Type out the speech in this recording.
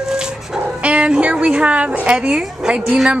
And here we have Eddie, ID number.